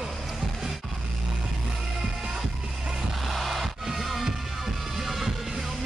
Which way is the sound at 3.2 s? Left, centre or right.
Centre.